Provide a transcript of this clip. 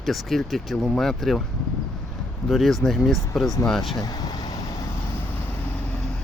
Скільки кілометрів до різних місць призначень.